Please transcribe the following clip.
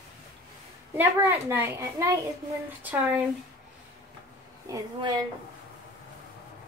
Never at night. At night is when the time is when.